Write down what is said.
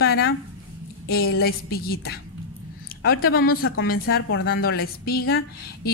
Para la espiguita. Ahorita vamos a comenzar bordando la espiga y